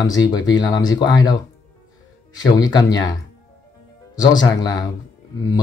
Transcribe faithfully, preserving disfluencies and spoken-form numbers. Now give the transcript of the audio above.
Làm gì, bởi vì là làm gì có ai đâu. Show những căn nhà rõ ràng là.